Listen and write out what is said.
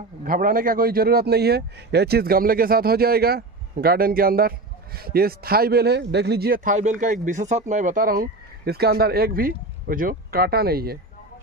घबराने का कोई ज़रूरत नहीं है, यह चीज़ गमले के साथ हो जाएगा गार्डन के अंदर। ये थाई बेल है, देख लीजिए। थाई बेल का एक विशेषता मैं बता रहा हूँ, इसके अंदर एक भी वो जो कांटा नहीं है।